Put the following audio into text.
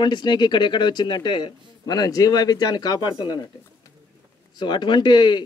అటువంటి స్నేక్ ఇక్కడ ఎక్కడ వచ్చిందంటే మనం జీవవైవిధ్యాన్ని కాపాడుతున్నట్టు. సో అటువంటి.